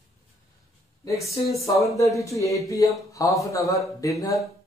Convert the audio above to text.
Next is 7:30 to 8 p.m., half an hour dinner.